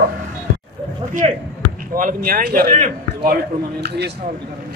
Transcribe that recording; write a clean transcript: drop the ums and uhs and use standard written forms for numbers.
వాళ్ళకి న్యాయం జరగదు. వాళ్ళు ఇప్పుడు మనం ఎంత చేసినా వాళ్ళకి జరగదు.